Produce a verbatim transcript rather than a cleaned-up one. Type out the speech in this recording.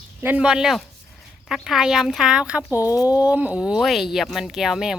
เล่นบอลเร็ว ทักทายยามเช้าครับผมโอ้ยเหยียบมันแก้วแม่